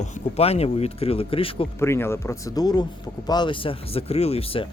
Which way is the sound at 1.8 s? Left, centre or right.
Centre.